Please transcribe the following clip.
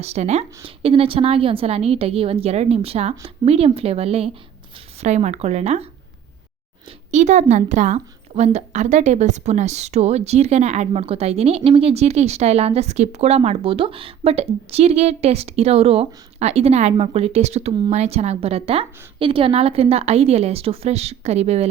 ಅಷ್ಟೇ. ಇದನ್ನು ಚೆನ್ನಾಗಿ ಒಂದು ಸಲ ನೀಟಾಗಿ ಒಂದು 2 ನಿಮಿಷ ಮೀಡಿಯಮ್ ಫ್ಲೇವಲ್ಲಿ ಫ್ರೈ ಮಾಡ್ಕೊಳ್ಳೋಣ. ಇದಾದ ನಂತರ ಒಂದು ಅರ್ಧ ಟೇಬಲ್ ಸ್ಪೂನಷ್ಟು ಜೀರಿಗೆನ ಆ್ಯಡ್ ಮಾಡ್ಕೋತಾ ಇದ್ದೀನಿ. ನಿಮಗೆ ಜೀರಿಗೆ ಇಷ್ಟ ಇಲ್ಲ ಅಂದರೆ ಸ್ಕಿಪ್ ಕೂಡ ಮಾಡ್ಬೋದು. ಬಟ್ ಜೀರಿಗೆ ಟೇಸ್ಟ್ ಇರೋರು ಇದನ್ನು ಆ್ಯಡ್ ಮಾಡ್ಕೊಳ್ಳಿ, ಟೇಸ್ಟು ತುಂಬಾ ಚೆನ್ನಾಗಿ ಬರುತ್ತೆ. ಇದಕ್ಕೆ 4ರಿಂದ 5 ಎಲೆಯಷ್ಟು ಫ್ರೆಶ್ ಕರಿಬೇವು.